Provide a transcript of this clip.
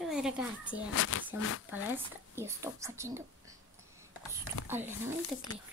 Ciao ragazzi, oggi siamo in palestra. Io sto facendo questo allenamento che